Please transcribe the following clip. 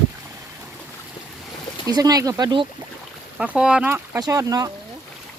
อีกสักหน่อยก็ปลาดุก ปลาคอเนาะปลาช่อนเนาะ